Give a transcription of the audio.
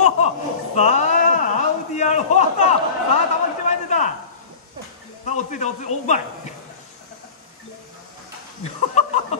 さあアウディアロー、さあ玉吉前に出た。さあ落ち着いて落ち着いて、お、うまい。